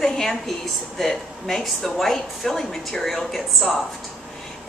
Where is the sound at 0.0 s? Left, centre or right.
Centre.